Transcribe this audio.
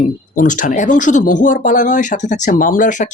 অনুষ্ঠানে। এবং শুধু মহুয়ার পালা নয়, সাথে থাকছে মামলার সাক্ষী।